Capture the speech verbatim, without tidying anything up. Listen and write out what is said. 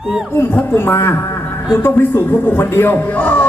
กูอุ้มพวกกูมา กูต้องพิสูจน์พวกกูคนเดียว